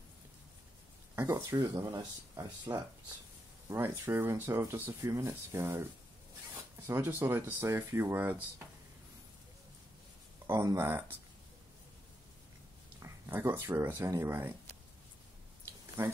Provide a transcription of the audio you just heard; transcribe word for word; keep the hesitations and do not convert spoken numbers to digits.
I got through them and I, I slept right through until just a few minutes ago. So I just thought I'd just say a few words on that. I got through it anyway. Thanks.